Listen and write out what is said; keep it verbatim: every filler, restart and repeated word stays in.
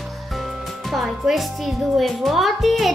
Poi questi due vuoti e